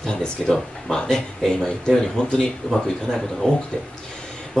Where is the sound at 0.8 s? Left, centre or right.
Centre.